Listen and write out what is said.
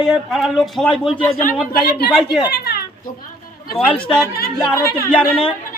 পাড়ার লোক সবাই বলছে যে মদ খাইয়ে ঢুকাইছে রয়্যাল স্ট্যাগ আর হচ্ছে বিয়ার এনে।